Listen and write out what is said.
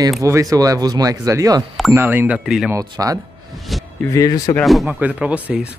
Eu vou ver se eu levo os moleques ali, ó, na além da trilha amaldiçoada. E vejo se eu gravo alguma coisa pra vocês.